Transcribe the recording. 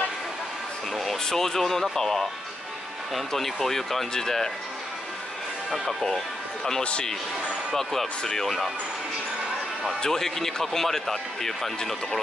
その商場の中は本当にこういう感じで、なんかこう楽しいワクワクするような、城壁に囲まれたっていう感じのところ。